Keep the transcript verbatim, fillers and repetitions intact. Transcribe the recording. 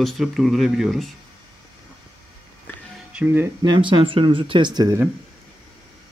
Çalıştırıp durdurabiliyoruz. Şimdi nem sensörümüzü test edelim.